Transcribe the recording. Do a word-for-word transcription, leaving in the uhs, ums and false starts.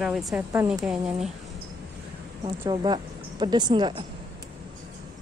Rawit setan nih kayaknya nih. Mau coba pedes nggak?